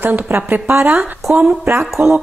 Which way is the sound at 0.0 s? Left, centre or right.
Right.